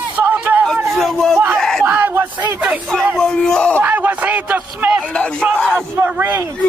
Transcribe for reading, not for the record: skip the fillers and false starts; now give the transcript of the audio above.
Soldiers? Why was he dismissed? Why was he dismissed from the Marines?